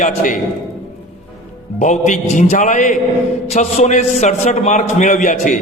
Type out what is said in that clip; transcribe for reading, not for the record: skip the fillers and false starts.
છે. ભૌતિક ઝીંઝાળાએ 667 માર્ક્સ મેળવ્યા છે.